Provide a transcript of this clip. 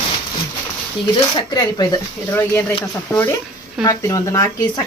ಈಗ ಇದು ಸಕ್ಕರೆ ರೀಪ ಇದು. ಇದ್ರೊಳಗೆ ಏನ್ರ ಐತೆ ಒಂದ್ ಸ್ವಲ್ಪ ನೋಡಿ ಹಾಕ್ತೀನಿ. ಒಂದು 4 ಕೆಜಿ.